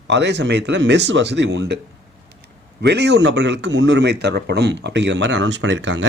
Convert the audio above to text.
அதே சமயத்தில் மெஸ் வசதி உண்டு. வெளியூர் நபர்களுக்கு முன்னுரிமை தரப்படும் அப்படிங்கிற மாதிரி அனௌன்ஸ் பண்ணியிருக்காங்க.